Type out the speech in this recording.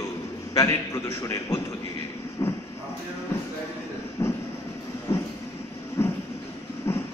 Parade প্রদর্শনের মধ্য দিয়ে।